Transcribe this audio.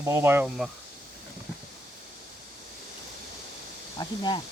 먹어봐요, 엄마. 맛있네.